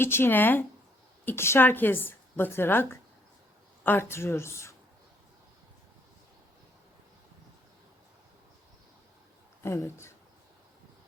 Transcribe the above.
İçine ikişer kez batarak artırıyoruz. Evet.